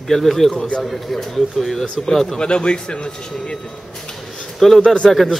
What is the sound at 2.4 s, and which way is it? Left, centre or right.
A man's voice, left.